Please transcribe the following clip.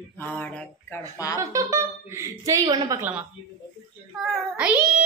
சரி, ஒண்ணு பார்க்கலாமா? ஐ.